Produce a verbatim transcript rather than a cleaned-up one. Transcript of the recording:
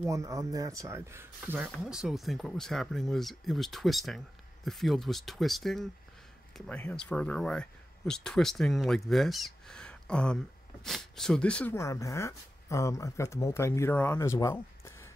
One on that side, because I also think what was happening was it was twisting. The field was twisting. Get my hands further away. It was twisting like this. Um, so this is where I'm at. Um, I've got the multimeter on as well.